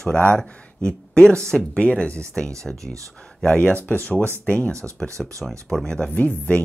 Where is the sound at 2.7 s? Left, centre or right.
Centre.